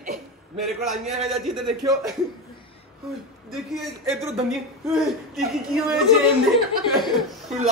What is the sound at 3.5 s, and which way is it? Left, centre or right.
Speech, centre.